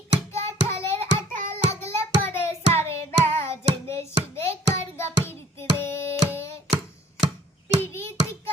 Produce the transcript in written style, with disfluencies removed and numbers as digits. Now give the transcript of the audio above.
কাঁঠালের আঠা লাগলে পরে সারে না, জেনে শুনে করগা পিরিত রে। পিরিত।